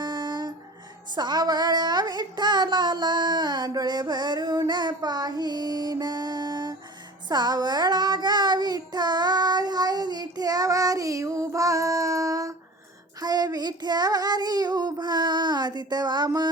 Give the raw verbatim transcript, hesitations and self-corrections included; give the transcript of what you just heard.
सावळ्या विठ्ठलाला डोळे भरून पाहीन. सावळा ग विठ्ठल हाय विठ्यावरी उभा, हाय विठ्यावरी उभा, तिथं वाम.